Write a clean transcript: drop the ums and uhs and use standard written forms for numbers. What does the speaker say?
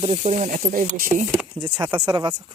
পরিমাণ এতটাই বেশি যে ছাতা ছাড়া বাঁচা।